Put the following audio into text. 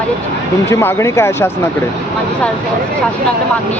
तुमची मागणी काय आहे शासनाकडे? माझी शासनाकडे मागणी.